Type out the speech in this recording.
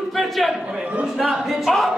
Pitching? Okay, who's not pitching?